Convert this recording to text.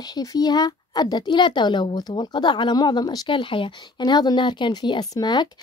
فيها أدت إلى تلوث والقضاء على معظم أشكال الحياة. يعني هذا النهر كان فيه أسماك.